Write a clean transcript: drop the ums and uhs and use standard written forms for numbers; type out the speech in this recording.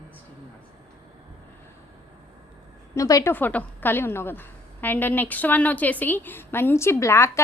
నువ్వు పెట్టు ఫోటో, ఖాళీ ఉన్నావు కదా. And next one వచ్చేసి మంచి బ్లాక్.